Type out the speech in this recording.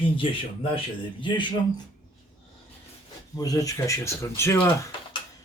50 na 70. Muzyczka się skończyła.